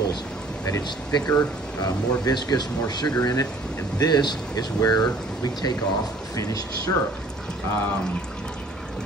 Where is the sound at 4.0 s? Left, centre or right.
Left.